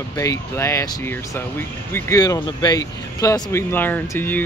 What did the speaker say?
Bait last year, so we good on the bait. Plus we learned to use.